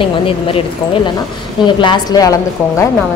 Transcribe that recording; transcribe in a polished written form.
நீங்கள் வந்து இது மாதிரி எடுத்துக்கோங்க, இல்லைனா நீங்கள் கிளாஸ்லேயே அளந்துக்கோங்க. நான்